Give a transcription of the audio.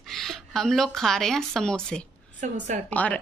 हम लोग खा रहे हैं समोसे। समोसा। और।